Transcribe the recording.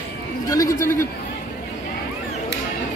जल्दी जल्दी।